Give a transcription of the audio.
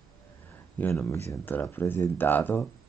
Io non mi sento rappresentato.